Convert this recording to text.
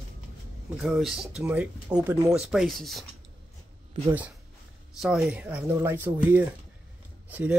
Because to make open more spaces. Because, sorry, I have no lights over here. See.